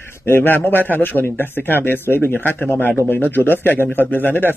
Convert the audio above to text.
و ما باید تلاش کنیم دست کم به اسرائیل بگیم خط ما مردم با اینا جداست که اگر می‌خواد بزنه دست.